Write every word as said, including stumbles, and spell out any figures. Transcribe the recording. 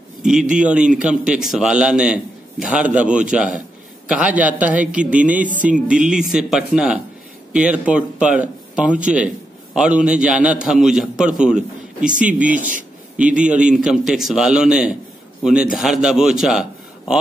ED और income tax वाला ने धार दबोचा है। कहा जाता है कि दिनेश सिंह दिल्ली से पटना एयरपोर्ट पर पहुंचे और उन्हें जाना था मुजफ्फरपुर। इसी बीच ईडी और इनकम टैक्स वालों ने उन्हें धार दबोचा।